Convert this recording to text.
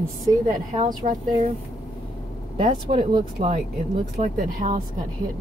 See that house right there? That's what it looks like. It looks like that house got hit.